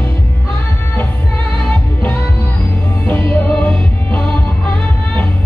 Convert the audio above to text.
Asan ba sa'yo?